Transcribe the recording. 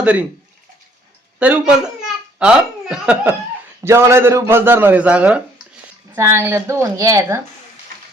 तरी तरी उपास हा जेवण तरी उपास धरणार आहे सागर. चांगलं धुवून घ्यायचं.